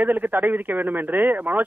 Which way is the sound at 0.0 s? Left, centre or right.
Right.